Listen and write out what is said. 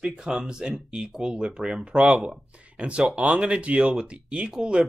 becomes an equilibrium problem. And so I'm going to deal with the equilibrium.